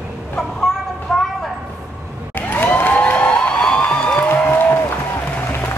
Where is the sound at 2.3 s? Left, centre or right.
Left; by 4.0 s centre.